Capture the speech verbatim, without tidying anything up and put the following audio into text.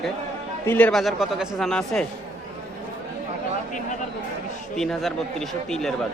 তিলের বাজার কত গেছে জানা আছে? তিন হাজার বত্রিশশো তিলের বাজার।